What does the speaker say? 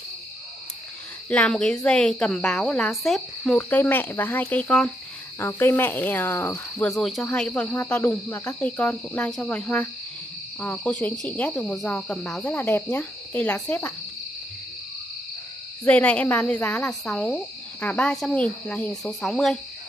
Là một cái dề cẩm báo lá xếp, một cây mẹ và hai cây con. Cây mẹ vừa rồi cho hai cái vòi hoa to đùng và các cây con cũng đang cho vòi hoa. Cô chú anh chị ghép được một giò cẩm báo rất là đẹp nhá. Cây lá xếp ạ. Dề này em bán với giá là 300.000, là hình số 60.